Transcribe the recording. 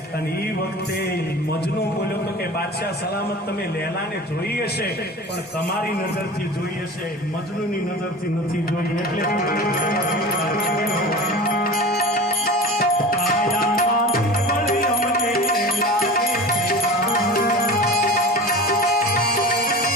અને એ વખતે મજનુ બોલ્યો તો કે બાદશાહ સલામત, તમે લેલાને જોઈ હશે, પણ તમારી નજરથી જોઈ હશે, મજનુની નજરથી નથી જોઈ. એટલે કાયાના દેવળ અમને લાગે.